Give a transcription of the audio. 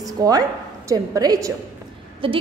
Called temperature. The